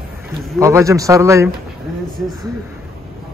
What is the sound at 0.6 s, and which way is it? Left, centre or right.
Speech, centre.